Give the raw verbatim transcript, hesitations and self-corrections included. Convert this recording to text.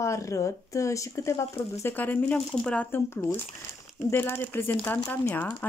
Arăt și câteva produse care mi le-am cumpărat în plus de la reprezentanta mea.